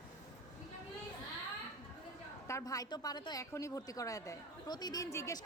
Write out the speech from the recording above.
তার ভাই তো পারে তো এখনই ভর্তি করায় দেয়। প্রতিদিন জিজ্ঞেস।